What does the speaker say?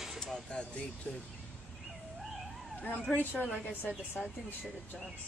It's about that deep too. And I'm pretty sure, like I said, the side thing should adjust.